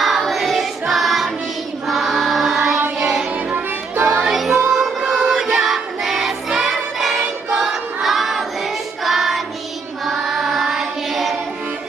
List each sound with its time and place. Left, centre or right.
0.0 s choir: centre
3.0 s music: centre
3.5 s music: right
4.3 s music: centre
4.7 s choir: centre
7.6 s battle cry: centre
9.0 s child singing: centre
10.1 s singing: centre